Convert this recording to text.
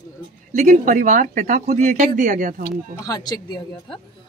लेकिन परिवार, पिता खुद ये चेक दिया गया था उनको? हाँ, चेक दिया गया था।